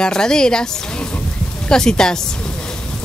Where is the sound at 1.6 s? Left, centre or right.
Centre.